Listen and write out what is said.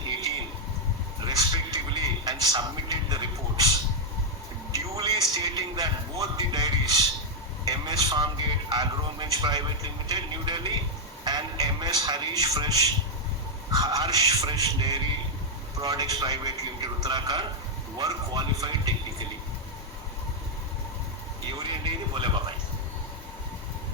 18 respectively and submitted the reports, duly stating that both the dairies, MS Farmgate Agro Mills Private Limited, New Delhi, and MS Harsh Fresh Dairy Products Private Limited, Uttarakhand, were qualified technically. ఎవరి అంటే ఇది? బోలే బాబాయ్.